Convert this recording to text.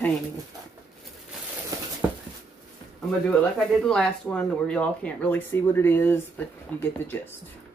Painting. I'm going to do it like I did the last one, where y'all can't really see what it is, but you get the gist.